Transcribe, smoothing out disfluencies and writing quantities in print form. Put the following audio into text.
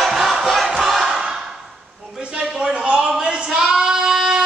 ผมไม่ใช่โกยทองไม่ใช่